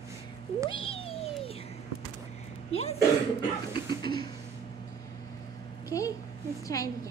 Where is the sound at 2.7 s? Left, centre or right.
Left.